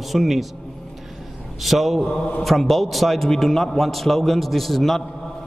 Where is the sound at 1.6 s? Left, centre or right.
Centre.